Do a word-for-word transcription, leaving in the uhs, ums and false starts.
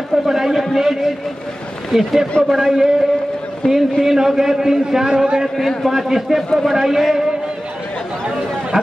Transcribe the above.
को बढ़ाइए please, step को बढ़ाइए। तीन तीन हो गए, तीन चार हो गए, तीन पांच, स्टेप को बढ़ाइए।